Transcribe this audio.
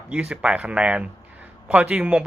28 คะแนน ความจริงมง